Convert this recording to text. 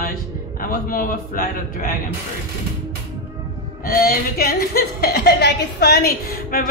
I was more of a Flight of Dragon person. If you can, like, it's funny. My